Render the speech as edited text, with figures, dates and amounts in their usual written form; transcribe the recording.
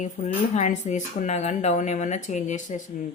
Full hands తీసుకున్నా కానీ down ఏమన్నా చేంజ్ చేసేసి.